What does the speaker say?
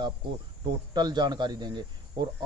आपको टोटल जानकारी देंगे। और।